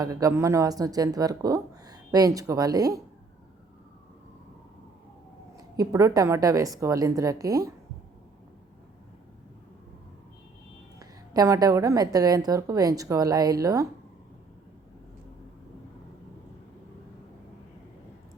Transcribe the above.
గమ్మని వాసన వచ్చేంత వరకు వేయించుకోవాలి. ఇప్పుడు టమాటా వేసుకోవాలి ఇందులోకి. టమాటా కూడా మెత్తగా అయ్యేంత వరకు వేయించుకోవాలి ఆయిల్లో.